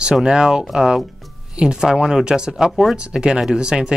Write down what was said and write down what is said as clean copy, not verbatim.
So now if I want to adjust it upwards, again I do the same thing.